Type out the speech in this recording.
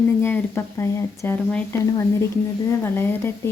ഇന്ന് ഞാൻ ഒരു പപ്പായ അച്ചാറുമായിട്ടാണ് വന്നിരിക്കുന്നത്. വളരെ.